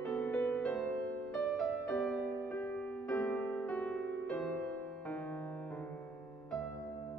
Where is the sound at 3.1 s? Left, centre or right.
Left.